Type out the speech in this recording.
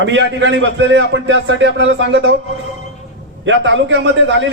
आम्ही या ठिकाणी बसलेले आपण त्याचसाठी आपल्याला सांगत आहोत, या तालुक्यामध्ये झालेली.